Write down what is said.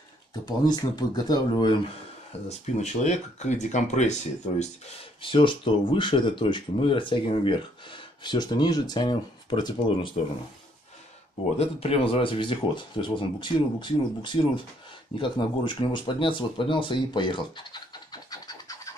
Дополнительно подготавливаем спину человека к декомпрессии. То есть все, что выше этой точки, мы растягиваем вверх. Все, что ниже, тянем в противоположную сторону. Вот. Этот прием называется вездеход. То есть вот он буксирует, буксирует, буксирует. Никак на горочку не может подняться. Вот поднялся и поехал.